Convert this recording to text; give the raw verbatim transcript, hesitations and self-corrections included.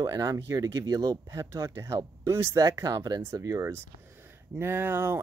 And I'm here to give you a little pep talk to help boost that confidence of yours. Now,